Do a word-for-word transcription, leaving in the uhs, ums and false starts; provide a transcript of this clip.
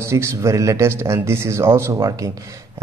six, very latest, and this is also working.